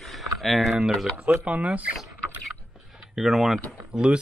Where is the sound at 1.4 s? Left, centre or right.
Right.